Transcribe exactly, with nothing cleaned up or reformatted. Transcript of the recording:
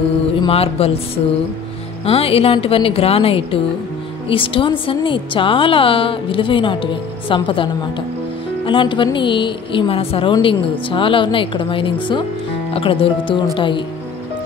ఈ మార్బల్స్, ఇలాంటివన్నీ, గ్రానైటు, ఈ స్టోన్స్ అన్నీ చాలా విలువైనటివి, సంపద అన్నమాట. అలాంటివన్నీ ఈ మన సరౌండింగ్ చాలా ఉన్నాయి ఇక్కడ మైనింగ్స్, అక్కడ దొరుకుతూ ఉంటాయి.